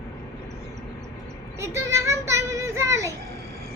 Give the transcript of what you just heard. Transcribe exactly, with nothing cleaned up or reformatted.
ते तुम्ही हाणताय म्हणून झालंय.